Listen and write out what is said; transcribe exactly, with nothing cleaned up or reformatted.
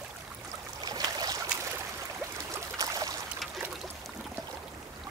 (no speech)